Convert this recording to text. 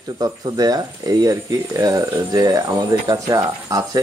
একটু তথ্য দেয়া এই আর কি, যে আমাদের কাছে আছে।